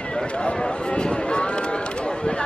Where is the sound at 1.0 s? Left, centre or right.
Left.